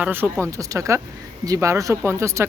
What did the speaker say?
1250 টাকা। জি, 1250 টাকা।